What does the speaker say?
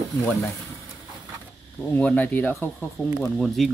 Nguồn này. Bộ nguồn này thì đã không còn nguồn zin.